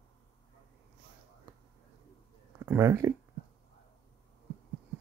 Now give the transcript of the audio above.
American?